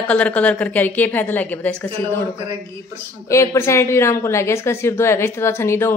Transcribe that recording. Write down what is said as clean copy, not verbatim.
Colour colour करके आ रही, के फायदा लग गया बता इसका सिर धोने का? करेगी परसों। 1% भी आराम कोनी लाग्या इसका सिर धोया का, इससे तो अच्छा नहीं धोऊं।